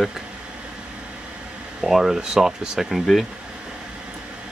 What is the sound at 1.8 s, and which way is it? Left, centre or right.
Speech, centre.